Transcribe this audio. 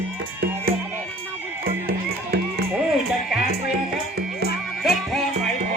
ผู้จัดการเรือครับ นพพรไหมพ